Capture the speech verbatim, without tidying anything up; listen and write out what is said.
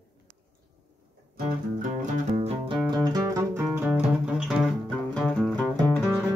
(no speech)